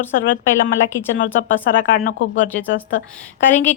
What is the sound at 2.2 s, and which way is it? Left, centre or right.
Speech, left.